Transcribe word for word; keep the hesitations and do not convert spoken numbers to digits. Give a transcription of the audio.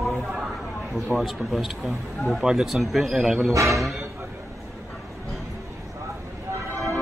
Bhopal superfast का Bhopal junction पे arrival हो रहा है।